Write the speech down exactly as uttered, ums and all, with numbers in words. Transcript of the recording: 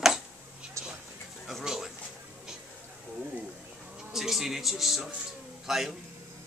Of rowan. Ooh. sixteen inches, soft, pliable.